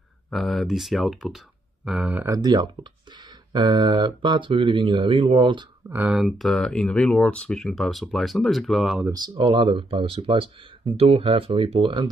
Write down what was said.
DC output at the output. But we're living in a real world, and in real world switching power supplies and basically all other power supplies do have ripple, and